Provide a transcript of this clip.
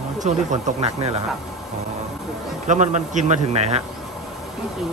ช่วงที่ฝนตกหนักเนี่ยเหรอครับอ๋อ แล้วมันกินมาถึงไหนฮะ ไม่กิน